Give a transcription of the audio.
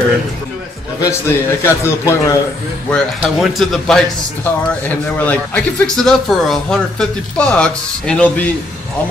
Eventually, it got to the point where I went to the bike store and they were like, I can fix it up for 150 bucks and it'll be almost.